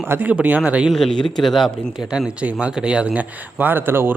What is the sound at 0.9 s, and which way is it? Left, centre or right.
Speech, centre.